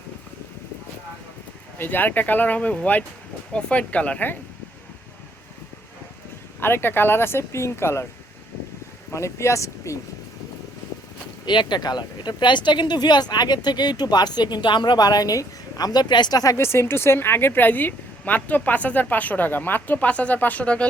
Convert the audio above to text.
এই যে আরেকটা কালার হবে white, off white colour. হ্যাঁ, আরেকটা কালার আছে পিঙ্ক কালার, মানে পিঁয়াজ পিঙ্ক, এই একটা কালার। এটা প্রাইসটা কিন্তু ভিউয়ার্স আগের থেকে একটু বাড়ছে, কিন্তু আমরা বাড়াই নেই। আমাদের প্রাইসটা থাকবে same to same আগের প্রাইসই, মাত্র 5500 টাকা, মাত্র 5500 টাকা।